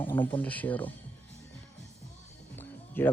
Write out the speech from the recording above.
49 euro. যেটা।